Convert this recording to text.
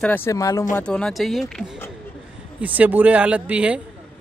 तरह से मालूमात होना चाहिए, इससे बुरे हालत भी है।